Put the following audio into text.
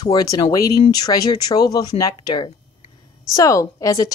Towards an awaiting treasure trove of nectar. So, as it